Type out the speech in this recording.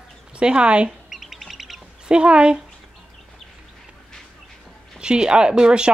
Say hi. Say hi. We were shopping.